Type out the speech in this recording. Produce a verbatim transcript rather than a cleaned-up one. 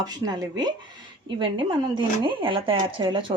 Optional ఇవి. ఇవన్నీ మనం దీన్ని ఎలా తయారు చేయాలో చూద్దాం.